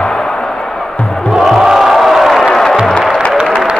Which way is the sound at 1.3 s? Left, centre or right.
Centre.